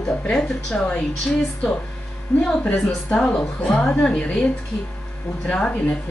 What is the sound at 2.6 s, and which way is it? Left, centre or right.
Speech, centre.